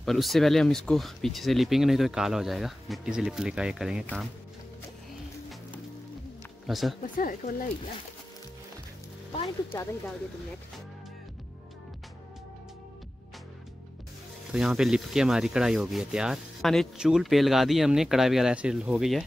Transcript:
पर उससे पहले हम इसको पीछे से लिपेंगे, नहीं तो ये काला हो जाएगा। मिट्टी से लिप लिपा ये करेंगे काम। बस। बस, एक बार लग गया। पानी कुछ ज़्यादा ही डाल दिया तुमने। तो यहाँ पे लिप के हमारी कढ़ाई हो गई है तैयार। मैंने चूल पे लगा दी हमने, कढ़ाई वगैरह ऐसे हो गई है।